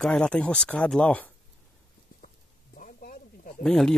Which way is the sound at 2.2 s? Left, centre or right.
Left.